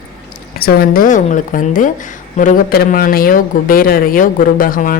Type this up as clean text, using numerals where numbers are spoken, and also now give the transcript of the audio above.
So வந்து உங்களுக்கு வந்து முருகப்பெருமானையோ குபேரரையோ குரு பகவான்.